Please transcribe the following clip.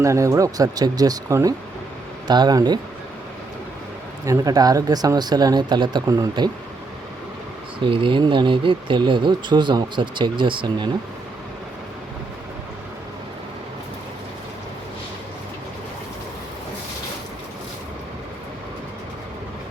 అనేది కూడా ఒకసారి చెక్ చేసుకొని తాగండి. ఎందుకంటే ఆరోగ్య సమస్యలు అనేవి తలెత్తకుండా ఉంటాయి. సో ఇది ఏందనేది తెలియదు, చూద్దాం ఒకసారి చెక్ చేస్తాను నేను.